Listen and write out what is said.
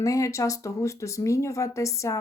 Вони часто густо змінюватися.